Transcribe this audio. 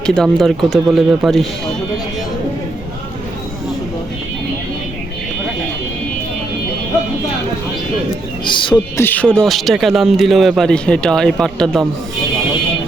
কি দাম দর কত বলে ব্যাপারী। 3610 টাকা দাম দিল ব্যাপারী, এটা এই পাটটার দাম।